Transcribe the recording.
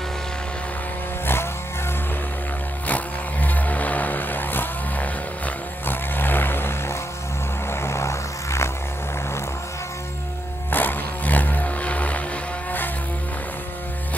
(no speech)